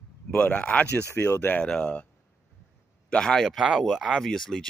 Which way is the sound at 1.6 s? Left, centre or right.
Centre.